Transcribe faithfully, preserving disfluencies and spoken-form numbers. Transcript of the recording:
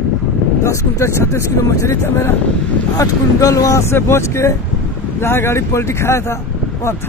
दस कुंटल छत्तीस किलो मछली था मेरा, आठ कुंटल वहाँ से बच के जहाँ गाड़ी पलटी खाया था वहाँ।